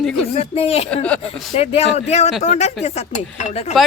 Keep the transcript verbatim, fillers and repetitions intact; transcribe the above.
दिसत नाही ते देव देव तोंडच दिसत नाही एवढं. पण.